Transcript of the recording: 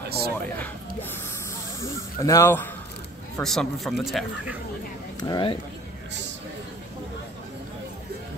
Oh, yeah. And now for something from the tavern. All right.